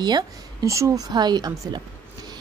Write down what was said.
نشوف هاي الأمثلة.